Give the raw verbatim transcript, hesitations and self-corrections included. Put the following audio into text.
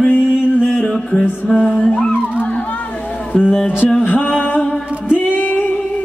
Little Christmas, let your heart.